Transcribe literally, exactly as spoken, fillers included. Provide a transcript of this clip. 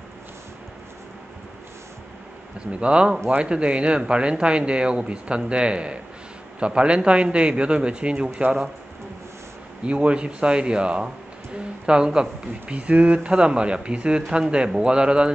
됐습니까? 화이트데이는 발렌타인데이하고 비슷한데, 자, 발렌타인데이 몇 월 며칠인지 혹시 알아? 이월 십사일이야. 자, 그러니까 비슷하단 말이야. 비슷한데 뭐가 다르다는